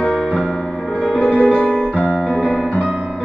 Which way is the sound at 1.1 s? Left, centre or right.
Left.